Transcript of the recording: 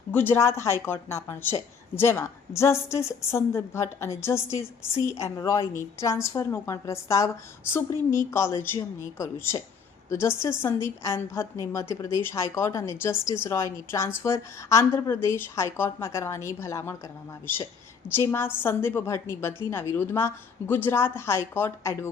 ગુજરાત હાઈકોર્ટના પણ છે, જેમાં જસ્ટિસ સંદીપ ભટ્ટ અને જસ્ટિસ સીએમ રોયની ટ્રાન્સફરનો પણ પ્રસ્તાવ સુપ્રીમની કોલેજિયમને કર્યું છે. તો justice Sandeep N ભટ્ટને Madhya Pradesh high court અને જસ્ટિસ રોયની ટ્રાન્સફર આંધ્રપ્રદેશ હાઈકોર્ટમાં કરવાની ભલામણ કરવામાં આવી છે, જેમાં સંદીપ ભટ્ટની બદલીના વિરોધમાં ગુજરાત હાઈકોર્ટ.